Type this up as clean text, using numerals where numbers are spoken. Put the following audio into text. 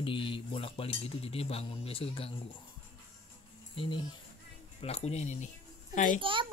Dibolak-balik gitu, jadi bangun biasa keganggu. Ini nih pelakunya ini nih. Hai.